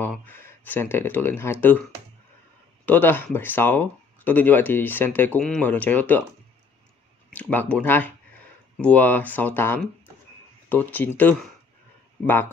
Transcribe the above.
Sente để tốt lên 24. Tốt 76. Tương tự như vậy thì Sente cũng mở đường chéo cho tượng. Bạc 42, vua 68, tốt 94, bạc.